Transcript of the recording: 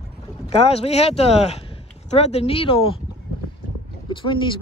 Guys, we had to thread the needle between these.